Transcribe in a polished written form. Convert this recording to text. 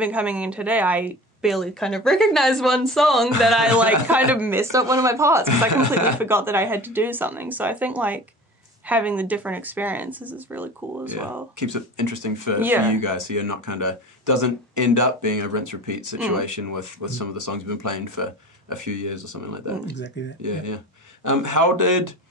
Coming in today, I barely kind of recognized one song that I like kind of messed up one of my parts because I completely forgot that I had to do something. So I think like having the different experiences is really cool as well. Keeps it interesting for you guys, so you're not kind of, doesn't end up being a rinse repeat situation with some of the songs you've been playing for a few years or something like that. Exactly that. Yeah. How did